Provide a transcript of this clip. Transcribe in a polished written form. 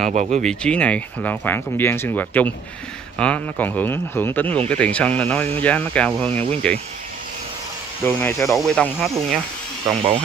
Vào cái vị trí này là khoảng không gian sinh hoạt chung. Đó, nó còn hưởng tính luôn cái tiền sân nên nó giá nó cao hơn nha quý anh chị. Đường này sẽ đổ bê tông hết luôn nha, toàn bộ.